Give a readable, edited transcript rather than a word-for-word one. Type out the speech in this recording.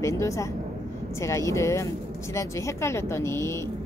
멘도사. 제가 이름 지난주에 헷갈렸더니.